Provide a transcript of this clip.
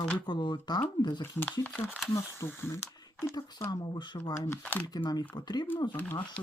Викололи там, де закінчиться наступний. І так само вишиваємо, скільки нам їх потрібно за нашою.